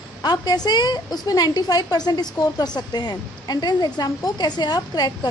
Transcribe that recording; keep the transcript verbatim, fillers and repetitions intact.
आप कैसे उसमें पचानवे परसेंट स्कोर कर सकते हैं, एंट्रेंस एग्ज़ाम को कैसे आप क्रैक कर।